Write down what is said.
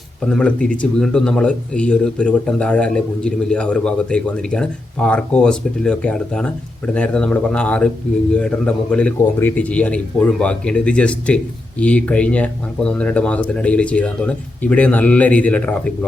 അപ്പം നമ്മൾ തിരിച്ച് വീണ്ടും നമ്മൾ ഈ ഒരു പെരുവട്ടം താഴെ അല്ലെ പുഞ്ചിരിമില്ല് ആ ഒരു ഭാഗത്തേക്ക് വന്നിരിക്കുകയാണ്. പാർക്കോ ഹോസ്പിറ്റലൊക്കെ അടുത്താണ്. ഇവിടെ നേരത്തെ നമ്മൾ പറഞ്ഞ 6 ഗേഡറിന്റെ മുകളിൽ കോൺക്രീറ്റ് ചെയ്യാൻ ഇപ്പോഴും ബാക്കിയുണ്ട്. ഇത് ജസ്റ്റ് ഈ കഴിഞ്ഞ 1-2 മാസത്തിനിടയിൽ ചെയ്താൽ തോന്നുന്നു. ഇവിടെ നല്ല രീതിയിലുള്ള ട്രാഫിക്.